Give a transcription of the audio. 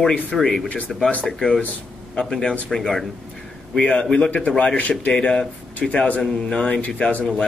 43, which is the bus that goes up and down Spring Garden. We looked at the ridership data, 2009, 2011.